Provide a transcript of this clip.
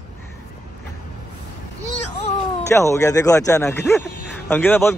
क्या हो गया देखो अचानक। अंकिता बहुत।